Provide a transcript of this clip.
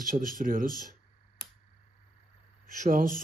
Çalıştırıyoruz. Şu an.